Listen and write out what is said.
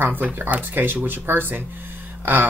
Conflict or altercation with your person.